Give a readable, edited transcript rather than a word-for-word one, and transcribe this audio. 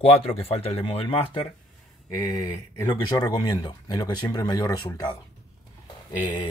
Cuatro, que falta el de Model Master. Es lo que yo recomiendo, es lo que siempre me dio resultado.